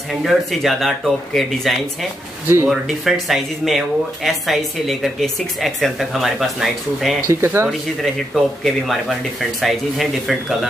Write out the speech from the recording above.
100 से ज़्यादा टॉप के डिजाइन हैं जी। और डिफरेंट साइजेस में है वो S size से लेकर के 6XL तक हमारे पास नाइट सूट हैं। ठीक है सर। और इसी तरह से टॉप के भी हमारे पास डिफरेंट साइजेस हैं, डिफरेंट कलर।